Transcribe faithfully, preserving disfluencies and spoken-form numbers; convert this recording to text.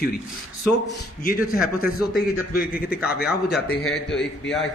Theory. सो ये जो hypothesis होते हैं कि जब कहते कामयाब हो जाते हैं, जो एक नया।